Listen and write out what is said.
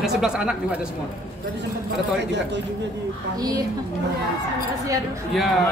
Ada 11 anak juga ada semua. Tadi sempat ada Torik juga. Juga di panggung. Iya. Masih ada. Iya.